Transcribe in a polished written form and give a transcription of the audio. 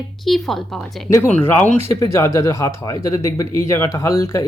কি ফল পাওয়া যায়? দেখুন, রাউন্ড শেপে যাদের হাত হয়, যাদের দেখবেন এই জায়গাটা হালকা।